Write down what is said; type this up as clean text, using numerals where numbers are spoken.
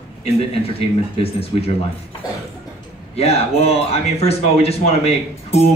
In the entertainment business with your life? Yeah, well, I mean, first of all, we just want to make cool.